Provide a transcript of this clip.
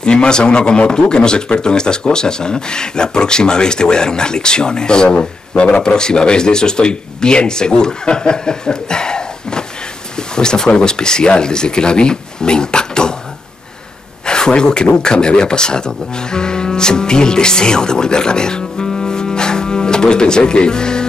Y más a uno como tú, que no es experto en estas cosas, ¿eh? La próxima vez te voy a dar unas lecciones. No, no, no. No habrá próxima vez, de eso estoy bien seguro. Esta fue algo especial. Desde que la vi, me impactó. Fue algo que nunca me había pasado, ¿no? Sentí el deseo de volverla a ver. Después pensé que